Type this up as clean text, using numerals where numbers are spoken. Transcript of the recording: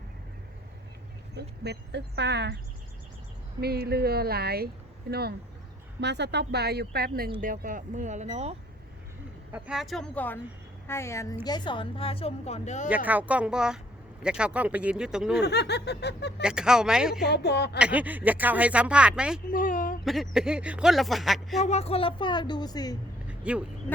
ตึกเบ็ดตึกปลา มีเรือหลายพี่น้อง มา stop by อยู่แป๊บหนึ่งเดี๋ยวก็เมื่อแล้วเนาะพาชมก่อน ให้อันยายสอนพาชมก่อนเด้อ อย่าเข้ากล้องบ่อย่าเข้ากล้องไปยืนอยู่ตรงนู้น อย่าเข้าไหม บอบอ อย่าเข้าให้สัมภาษณ์ไหม บอ คนละฝาก ว่าคนละฝากดูสิ อยู่